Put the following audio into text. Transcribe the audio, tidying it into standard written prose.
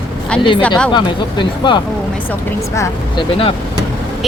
Unli sabaw. Unlimited pa, may soft drinks pa. Oh, may soft drinks pa. 7 Up.